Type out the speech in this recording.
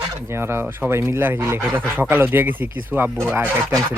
যে ওরা সবাই মিল্লা ঝিলে খাইতেছে। সকালেও দিয়ে গেছি কিছু, আব্বু আর কাটতে আনছিল।